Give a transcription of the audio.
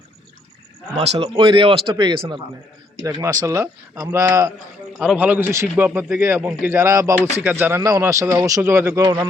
মাশাল্লাহ, ওই রেওয়াজটা পেয়ে গেছেন আপনি। যাক মাশাল্লাহ, আমরা আরও ভালো কিছু শিখবো আপনার থেকে। এবং কি যারা বাবুর্চি কাজ জানেন না, ওনার সাথে অবশ্যই যোগাযোগ করুন। ওনার।